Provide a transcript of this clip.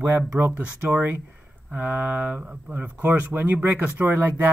Web broke the story. But of course, when you break a story like that,